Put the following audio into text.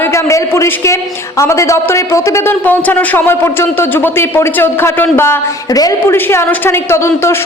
Rail পুলিশকে আমাদের দপ্তরে প্রতিবেদন পৌঁছানোর সময় পর্যন্ত যুবতীর পরিচয় উদ্ঘাটন বা রেল পুলিশের আনুষ্ঠানিক তদন্ত।